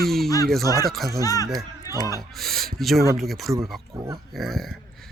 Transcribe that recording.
독일에서 활약한 선수인데 이정효 감독의 부름을 받고, 예.